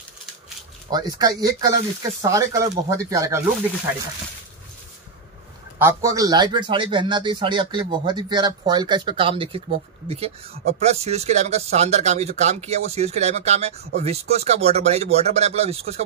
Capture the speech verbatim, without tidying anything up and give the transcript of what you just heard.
और इसका एक कलर, इसके सारे कलर बहुत ही प्यारे कलर। लुक देखिए साड़ी का। आपको अगर लाइट वेट साड़ी पहनना है तो ये साड़ी आपके लिए बहुत ही प्यारा। फॉइल का इस पे काम देखिए देखिए और प्लस सीरीज के डायमंड का शानदार काम, ये जो काम किया वो सीरीज के डायमंड काम है। और विस्कोस का बॉर्डर बना है, जो बॉर्डर बना है पूरा विस्कोस का।